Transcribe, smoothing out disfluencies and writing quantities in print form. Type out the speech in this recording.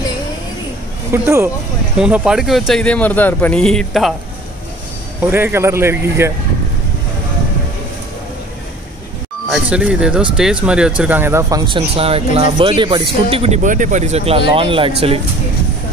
Good, உன்னை படுக்க வச்சா இதே மாதிரி தான் இருப்ப, நீட்டா ஒரே கலரில் இருக்கீங்க. ஆக்சுவலி இது ஏதோ ஸ்டேஜ் மாதிரி வச்சுருக்காங்க, ஏதாவது ஃபங்க்ஷன்ஸ்லாம் வைக்கலாம், பர்த்டே பார்ட்டிஸ், குட்டி குட்டி பர்த்டே பார்ட்டிஸ் வைக்கலாம் லானில் ஆக்சுவலி.